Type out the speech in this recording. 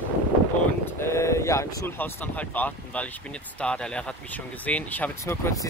Und ja, im Schulhaus dann halt warten, weil ich bin jetzt da, der Lehrer hat mich schon gesehen. Ich habe jetzt nur kurz